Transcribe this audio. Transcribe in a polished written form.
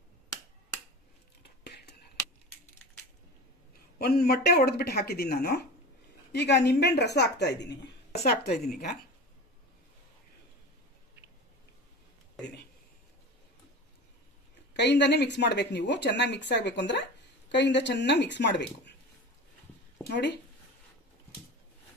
ಒಂದು ಮೊಟ್ಟೆ ಹೊಡೆದ್ಬಿಟ್ಟು ಹಾಕಿದ್ದೀನಿ ನಾನು. ಈಗ ನಿಂಬೆಹಣ್ಣು ರಸ ಹಾಕ್ತಾ ಇದ್ದೀನಿ. ಈಗ ಕೈಯಿಂದನೇ ಮಿಕ್ಸ್ ಮಾಡಬೇಕು ನೀವು. ಚೆನ್ನಾಗಿ ಮಿಕ್ಸ್ ಆಗಬೇಕು ಅಂದರೆ ಕೈಯಿಂದ ಚೆನ್ನಾಗಿ ಮಿಕ್ಸ್ ಮಾಡಬೇಕು ನೋಡಿ.